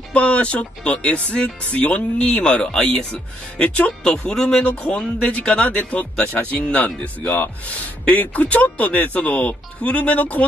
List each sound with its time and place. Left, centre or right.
0.1 s speech: left
4.6 s speech: left
7.7 s speech: left